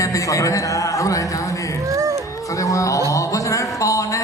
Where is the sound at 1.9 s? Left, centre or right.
Right.